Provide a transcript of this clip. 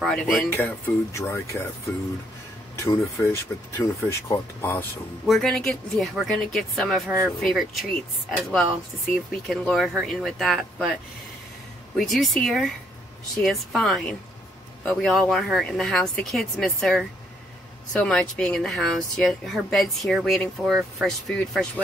Brought it in. Wet cat food, dry cat food, tuna fish, but the tuna fish caught the possum. We're gonna get some of her favorite treats as well to see if we can lure her in with that. But we do see her. She is fine. But we all want her in the house. The kids miss her so much being in the house. Her bed's here waiting for her, fresh food, fresh water.